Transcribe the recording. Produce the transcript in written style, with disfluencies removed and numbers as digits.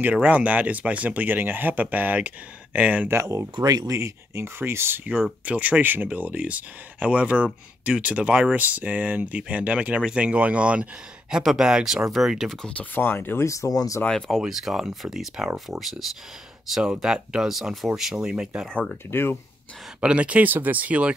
Get around that is by simply getting a HEPA bag, and that will greatly increase your filtration abilities. However, due to the virus and the pandemic and everything going on, HEPA bags are very difficult to find, at least the ones that I have always gotten for these Powerforces. So that does unfortunately make that harder to do. But in the case of this Helix,